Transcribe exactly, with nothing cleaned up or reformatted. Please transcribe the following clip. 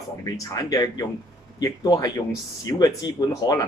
房地產嘅用，亦都係用少嘅資本可能。